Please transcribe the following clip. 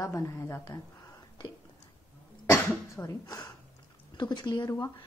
बनाया जाता है, ठीक। सॉरी, तो कुछ क्लियर हुआ?